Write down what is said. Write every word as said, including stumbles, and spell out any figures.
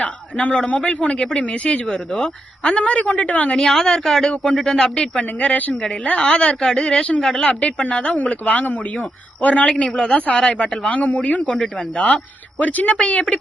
நம்மளோட மொபைல் போனுக்கு எப்படி மெசேஜ் வருதோ அந்த மாதிரி கொண்டுட்டு வாங்க. நீ ஆதார் கார்டு கொண்டுட்டு வந்து அப்டேட் பண்ணுங்க ரேஷன் கடையில. ஆதார் கார்டு ரேஷன் கார்டெல்லாம் அப்டேட் பண்ணாதான் உங்களுக்கு வாங்க முடியும். ஒரு நாளைக்கு நீ இவ்வளவுதான் சாராய் பாட்டில் வாங்க முடியும்னு கொண்டுட்டு வந்தா ஒரு சின்ன பையன் எப்படி?